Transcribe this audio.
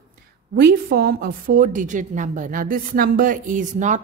We form a 4-digit number. Now this number is not